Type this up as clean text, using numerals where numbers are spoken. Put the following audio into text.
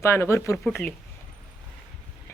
पानं भरपूर फुटली.